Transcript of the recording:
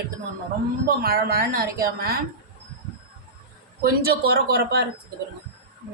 எடுத்துன்னு வரணும். ரொம்ப மழை மழைன்னு அரைக்காமல் கொஞ்சம் கொர கொரப்பாக இருக்குது பாருங்க.